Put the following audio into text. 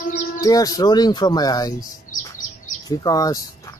Tears rolling from my eyes because